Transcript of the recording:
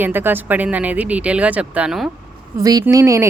ఎంత ఖర్చు పడింది అనేది డీటెయిల్గా చెప్తాను. వీటిని నేను